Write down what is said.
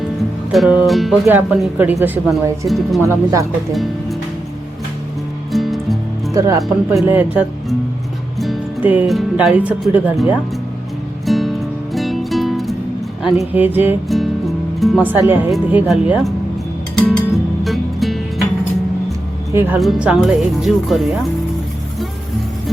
तर बघूया आपण ही कढी कशी बनवायची ती तुम्हाला मी दाखवते. तर आपण पहिलं याच्यात ते डाळीचं पीठ घालूया आणि हे जे मसाले आहेत हे घालूया. हे घालून चांगलं एकजीव करूया.